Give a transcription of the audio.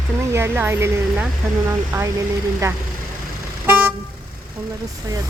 Yerli ailelerinden, tanınan ailelerinden. Onların soyadı.